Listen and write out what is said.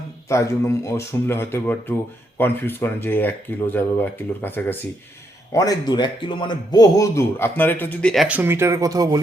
তাই জন্য শুনলে হয়তো বা একটু কনফিউজ করেন যে 1 কিলো যাবে বা 1 কিলোর কাছাকাছি। অনেক দূর, 1 কিলো মানে বহু দূর। আপনার এটা যদি 100 মিটারের কথাও বলি।